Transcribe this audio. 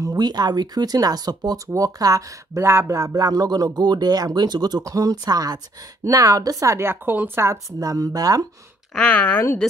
We are recruiting a support worker, blah blah blah. I'm not going to go there. I'm going to go to contact. Now, these are their contact number, and this